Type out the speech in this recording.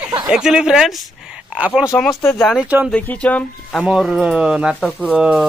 Actually friends, ଆପଣ ସମସ୍ତେ ଜାଣିଛନ୍, ଦେଖିଛନ୍ ଆମର୍ ନାଟକର।